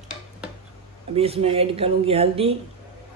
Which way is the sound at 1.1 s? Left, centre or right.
Centre.